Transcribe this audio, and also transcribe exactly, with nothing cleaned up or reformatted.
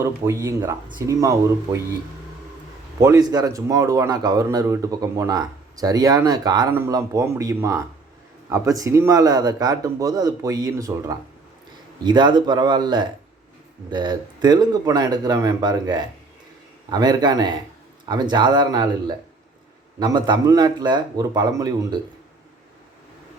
ஒரு பொய்யுங்கிறான். சினிமா ஒரு பொய். போலீஸ்காரன் சும்மா விடுவானா? கவர்னர் வீட்டு பக்கம் போனால் சரியான காரணமெல்லாம் போக முடியுமா? அப்போ சினிமாவில் அதை காட்டும்போது அது பொய்ன்னு சொல்கிறான். இதாவது பரவாயில்ல, இந்த தெலுங்கு படம் எடுக்கிறவன் பாருங்க, அவன் இருக்கானே, அவன் சாதாரண ஆள் இல்லை. நம்ம தமிழ்நாட்டில் ஒரு பழமொழி உண்டு.